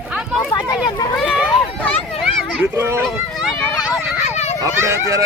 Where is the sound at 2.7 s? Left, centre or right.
Right.